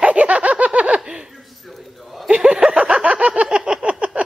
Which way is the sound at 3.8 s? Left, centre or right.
Right.